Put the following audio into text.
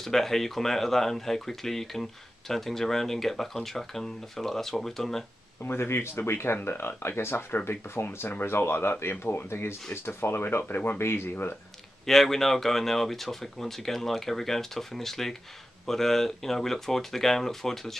It's about how you come out of that and how quickly you can turn things around and get back on track, and I feel like that's what we've done there. And with a view to the weekend, I guess after a big performance and a result like that, the important thing is to follow it up, but it won't be easy, will it? Yeah, we know going there will be tough once again, like every game's tough in this league. But we look forward to the game, look forward to the